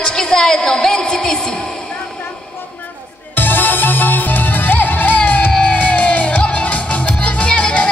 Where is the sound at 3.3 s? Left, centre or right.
Left.